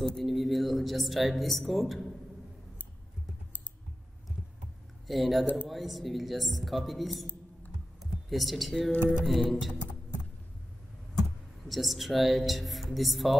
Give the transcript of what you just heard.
So then we will just write this code, and otherwise we will just copy this, paste it here, and just write this.